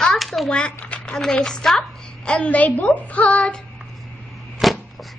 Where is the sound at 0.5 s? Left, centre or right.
Centre.